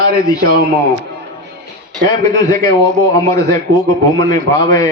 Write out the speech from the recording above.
ચારે દિશાઓમાં એમ કીધું છે કે ઓબો અમર છે, કૂક ભૂમને ભાવે.